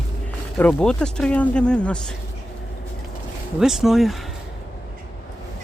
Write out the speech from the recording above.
Робота з трояндами в нас весною.